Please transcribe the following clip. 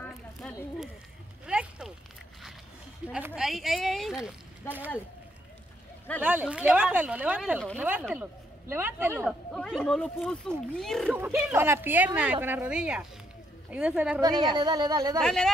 Dale. Recto. Ahí, ahí, ahí. Dale, dale, dale. Dale, levántalo, levántalo, levántalo. Levántelo. Es que no lo puedo subir. Con la pierna, con la rodilla. Ayúdese a la rodilla. Dale, dale, dale, dale. Dale,